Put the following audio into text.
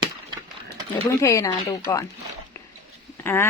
เดี๋ยวเพิ่งเทนะดูก่อน